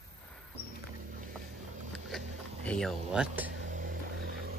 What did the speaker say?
Hey yo, what?